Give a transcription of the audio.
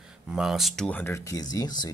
Mass 200 kg. So